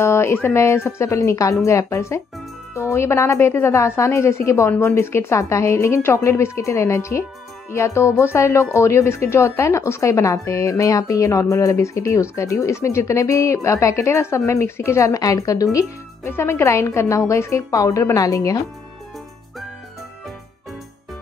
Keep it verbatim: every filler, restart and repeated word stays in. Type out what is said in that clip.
इसे मैं सबसे पहले निकालूंगी रैपर से। तो ये बनाना बेहद ही ज़्यादा आसान है, जैसे कि बॉन बॉन बिस्किट्स आता है, लेकिन चॉकलेट बिस्किट ही रहना चाहिए, या तो बहुत सारे लोग ओरियो बिस्किट जो होता है ना उसका ही बनाते हैं। मैं यहाँ पे ये नॉर्मल वाला बिस्किट ही यूज़ कर रही हूँ। इसमें जितने भी पैकेट है ना सब मैं मिक्सी के जार में ऐड कर दूँगी। वैसे हमें ग्राइंड करना होगा, इसके एक पाउडर बना लेंगे हम।